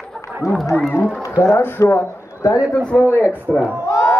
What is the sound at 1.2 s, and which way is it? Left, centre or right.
Speech, left.